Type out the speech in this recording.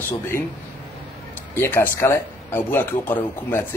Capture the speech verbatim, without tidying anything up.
Soo bixin iyakaa iskale, abwaankii u qoray uu ku mahadsan.